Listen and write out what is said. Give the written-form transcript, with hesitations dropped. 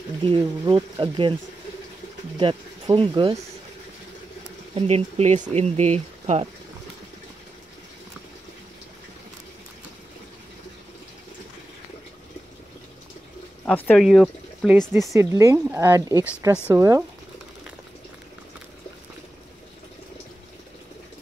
The root against that fungus, and then place in the pot. After you place the seedling, add extra soil.